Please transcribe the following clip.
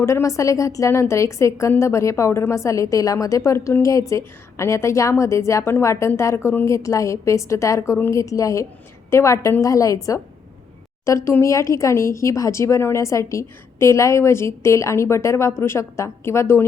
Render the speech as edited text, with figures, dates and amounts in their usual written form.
Powder मसाले घातल्यानंतर एक सेकंदभर हे पावडर मसाले तेलामध्ये परतून घ्यायचे आणि आता यामध्ये जे आपण वाटण तयार करून घेतलं आहे, पेस्ट तयार करून घेतली आहे, ते वाटण घालायचं. तर तुम्ही या ठिकाणी ही भाजी बनवण्यासाठी तेलाऐवजी तेल आणि बटर वापरू शकता किंवा दोन्ही.